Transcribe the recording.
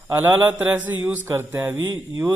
अलग अलग तरह से यूज करते हैं। We use.